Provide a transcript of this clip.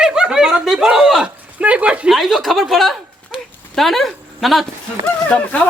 ખબર જ નહીં પડે. નહીં કોઈ. આઈ જો ખબર પડે તાને. ના ના, ધમકાવા.